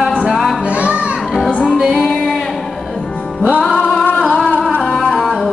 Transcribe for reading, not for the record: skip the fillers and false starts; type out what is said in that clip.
Darkness, isn't there? Oh.